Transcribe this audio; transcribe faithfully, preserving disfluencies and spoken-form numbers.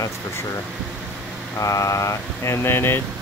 That's for sure. Uh, and then it